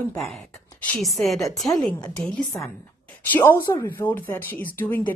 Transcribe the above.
Back, she said, telling Daily Sun. She also revealed that she is doing the